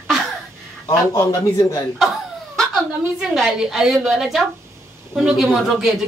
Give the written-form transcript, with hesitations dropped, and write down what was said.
Ongamisye ngalĩ. Ongamisye ngalĩ, ayĩloela kyaũ? Ũndũ kĩmotokete.